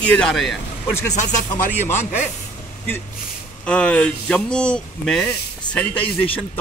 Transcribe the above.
किए जा रहे हैं। और इसके साथ साथ हमारी ये मांग है कि जम्मू में सैनिटाइजेशन।